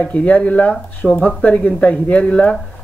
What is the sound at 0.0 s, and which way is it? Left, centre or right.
Speech, left.